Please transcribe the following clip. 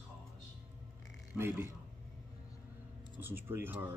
Maybe. This one's pretty hard.